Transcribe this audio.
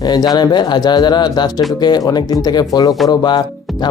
জানাবে। আর যারা যারা দাস ট্যাটুকে অনেক দিন থেকে ফলো করো বা